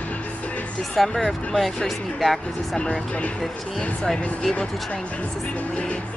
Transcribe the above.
December of my first meet back was December of 2015, so I've been able to train consistently.